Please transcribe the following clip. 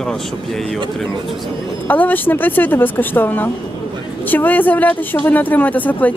Щоб я її отримав, цю зарплатню. Але ви ж не працюєте безкоштовно. Чи ви заявляєте, що ви не отримуєте зарплатню?